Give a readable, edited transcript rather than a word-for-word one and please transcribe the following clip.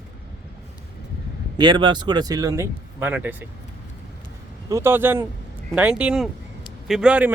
Gear box కూడా సిల్ ఉంది. బానటేసి 2019 ఫిబ్రవరి.